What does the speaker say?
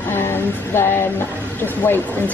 And then just wait until